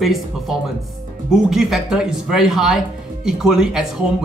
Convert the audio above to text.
Bass performance. Boogie factor is very high, equally at home.